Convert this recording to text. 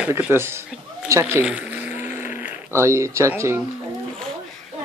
Look at this. Chatting. Are you chatting?